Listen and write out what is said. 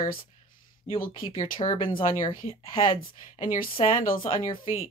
You will keep your turbans on your heads and your sandals on your feet.